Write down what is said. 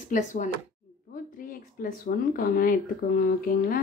Plus 1. இப்போது 3x plus 1 காமனாக எடுத்துக்கோங்க, ஓகேங்களா?